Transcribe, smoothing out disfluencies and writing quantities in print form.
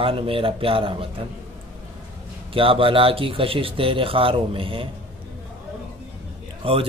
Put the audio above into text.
मेरा प्यारा वतन, क्या बला की कशिश तेरे खारों में है। और।